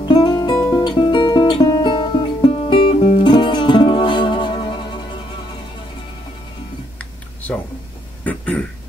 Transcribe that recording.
So.